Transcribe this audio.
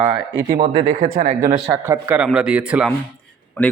ইতিমধ্যে দেখেছেন একজনের সাক্ষাৎকার আমরা দিয়েছিলাম, উনি।